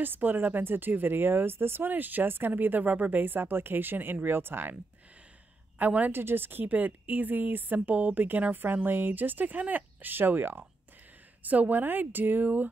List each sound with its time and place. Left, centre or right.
0.0 s speech: right
5.8 s speech: right
6.1 s speech: right
11.4 s speech: right